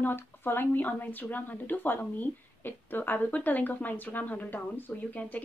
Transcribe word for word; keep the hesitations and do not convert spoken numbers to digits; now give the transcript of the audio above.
Not following me on my Instagram handle, do follow me. It uh, I will put the link of my Instagram handle down so you can check.